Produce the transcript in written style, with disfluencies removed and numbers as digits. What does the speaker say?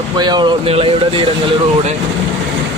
നിളയുടെ തീരങ്ങളിലൂടെ.